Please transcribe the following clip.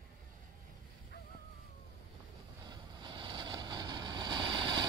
(no speech)